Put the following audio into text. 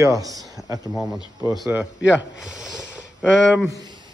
Chaos at the moment, but yeah.